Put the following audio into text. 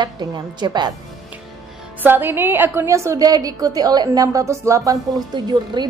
Dengan cepat. Saat ini akunnya sudah diikuti oleh 687.000